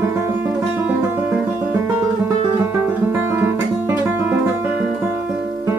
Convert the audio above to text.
(no speech)